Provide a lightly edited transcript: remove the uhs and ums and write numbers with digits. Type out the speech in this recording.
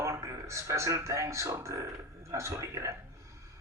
அவனுக்கு special thanks வந்து நான் சொல்லிக்கிறேன்.